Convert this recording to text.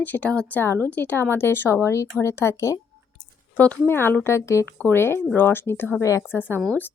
সেটা হচ্ছে আলু, যেটা আমাদের সবারই ঘরে থাকে। প্রথমে আলুটা গ্রেট করে রস নিতে হবে 1 চা চামচ।